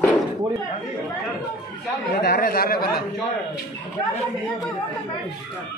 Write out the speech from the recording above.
ये धारे धारे।